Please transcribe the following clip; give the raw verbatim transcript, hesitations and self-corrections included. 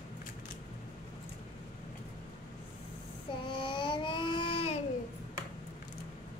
Seven.